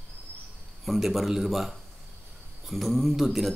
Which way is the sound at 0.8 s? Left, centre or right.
Centre.